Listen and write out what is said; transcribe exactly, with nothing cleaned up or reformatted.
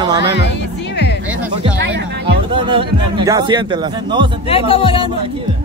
Más o menos. Sí, ve. Ya siéntela. No, sentí es como ya no.